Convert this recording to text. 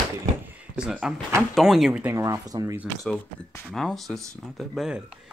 Isn't it? I'm throwing everything around for some reason. So the mouse is not that bad.